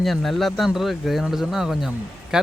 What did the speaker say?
கொஞ்சம் நல்லா தான் இருக்குது. என்னென்னு சொன்னால் கொஞ்சம்.